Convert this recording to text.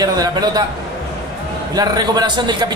Pierde la pelota. La recuperación del capitán.